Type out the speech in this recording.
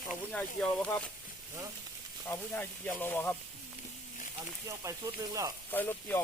เขาผู้ใหญ่เกี่ยวบ่ครับ เขาผู้ใหญ่เกี่ยวเราบ่ครับ อันเกี่ยวไปชุดหนึงแล้ว ไปรถเกี่ยว